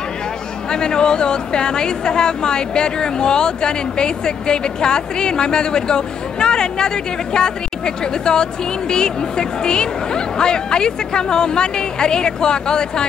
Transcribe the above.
I'm an old, old fan. I used to have my bedroom wall done in basic David Cassidy, and my mother would go, not another David Cassidy picture. It was all Teen Beat and 16. I used to come home Monday at 8 o'clock all the time.